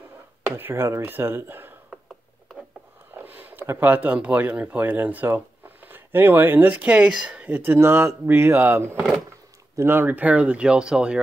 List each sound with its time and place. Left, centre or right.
0.6 s speech: right
3.2 s a sound: right
3.7 s speech: right
6.9 s speech: centre
7.2 s a sound: centre
7.5 s speech: right; by 11.1 s centre